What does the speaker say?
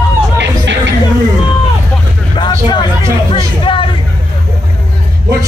That was very rude. I'm sorry, I chopped this shit. What's